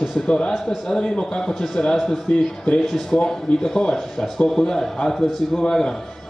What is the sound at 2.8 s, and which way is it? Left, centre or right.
A man's voice, centre.